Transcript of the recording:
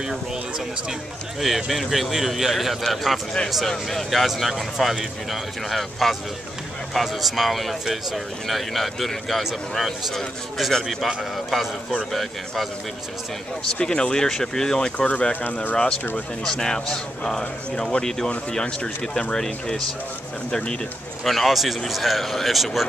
Your role is on this team? Yeah, being a great leader, you have to have confidence in yourself. I mean, guys are not going to follow you if you don't have a positive smile on your face, or you're not building the guys up around you. So you just got to be a positive quarterback and a positive leader to this team. Speaking of leadership, you're the only quarterback on the roster with any snaps. What are you doing with the youngsters? Get them ready in case they're needed. In the offseason, we just had extra work.